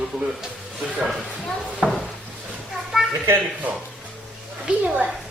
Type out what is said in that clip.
Були досяжності. Яке вікно? Біле.